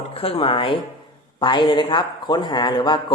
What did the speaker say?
เครื่องหมายไปเลยนะครับ ค้นหาหรือว่า